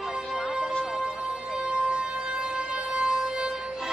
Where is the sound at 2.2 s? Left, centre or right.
Right.